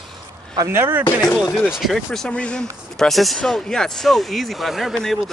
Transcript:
I've never been able to do this trick for some reason. Presses? It's so easy, but I've never been able to.